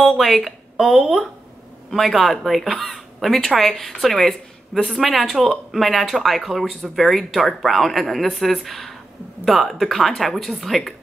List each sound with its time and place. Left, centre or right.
0.0 s speech: centre